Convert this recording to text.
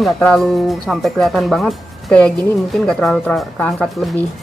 Nggak terlalu sampai kelihatan banget kayak gini, mungkin nggak terlalu keangkat lebih.